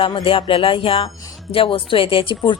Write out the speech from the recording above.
मध्ये आपल्याला ह्या ज्या वस्तू आहेत याची.